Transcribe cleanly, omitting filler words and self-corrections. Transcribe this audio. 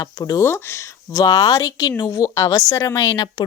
వారికి నువ్వు అవసరమైనప్పుడు.